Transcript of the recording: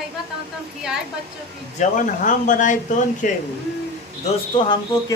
तवन तवन खियाए बच्चों की। जवन हम बनाई तवन खियाबू। दोस्तों, हमको।